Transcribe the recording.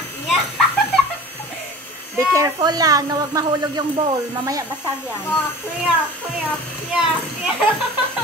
Yeah. Be careful lang na huwag mahulog yung bowl. Mamaya basag yan. Yeah.